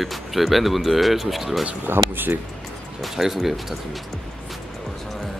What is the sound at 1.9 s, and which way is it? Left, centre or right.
Speech, right.